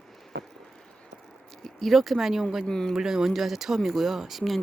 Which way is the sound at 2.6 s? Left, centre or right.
Centre.